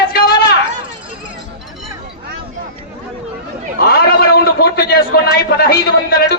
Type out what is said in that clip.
కావాలా? ఆరవ రౌండ్ పూర్తి చేసుకున్నాయి. 1500 అడుగులు.